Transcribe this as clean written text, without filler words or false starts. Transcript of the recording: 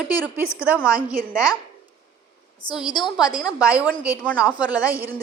30 ருபீஸ்க்கு தான் வாங்கியிருந்தேன். ஸோ இதுவும் பார்த்தீங்கன்னா by one get one ஆஃபரில் தான் இருந்துச்சு.